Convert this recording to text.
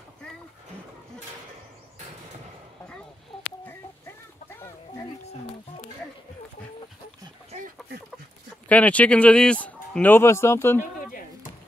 What kind of chickens are these? Nova something?